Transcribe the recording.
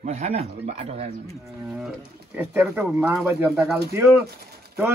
म खान बाटो खान। त्यस्तोहरू त माओवादी जनताकाल थियो। त्यो।